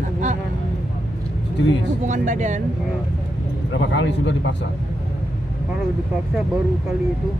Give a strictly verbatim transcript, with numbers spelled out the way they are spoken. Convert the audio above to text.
Hubungan Jenis. Hubungan badan. Ya. Berapa kali sudah dipaksa? Kalau dipaksa baru kali itu.